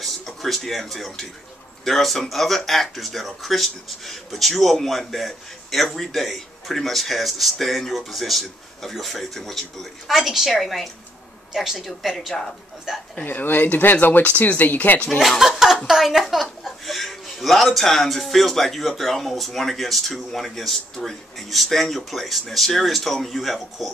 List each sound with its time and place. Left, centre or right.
0.0 s speech: centre
13.2 s speech: left
15.1 s speech: centre